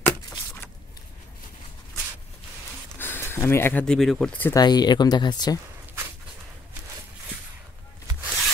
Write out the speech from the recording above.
আমি এক হাত দিয়ে ভিডিও করতেছি তাই এরকম দেখাচ্ছে।